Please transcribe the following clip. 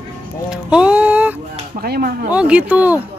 Oh, Makanya mahal. Oh gitu.